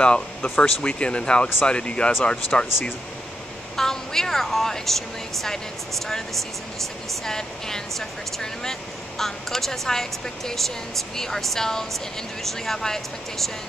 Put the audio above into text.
About the first weekend and how excited you guys are to start the season. We are all extremely excited. It's the start of the season, just like you said, and it's our first tournament. Coach has high expectations. We ourselves and individually have high expectations.